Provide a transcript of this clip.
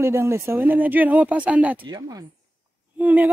Down there, so when them drain, I pass on that. Yeah, man. Me.